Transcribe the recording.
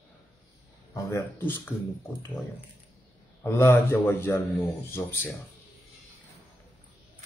Envers tout ce que nous côtoyons. Allah Azza wa Jal nous observe.